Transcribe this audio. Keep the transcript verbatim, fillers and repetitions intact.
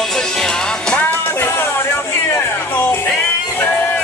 妈祖了解。